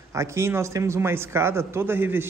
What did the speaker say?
Aqui nós temos uma escada toda revestida.